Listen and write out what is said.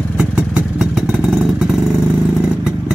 (no speech)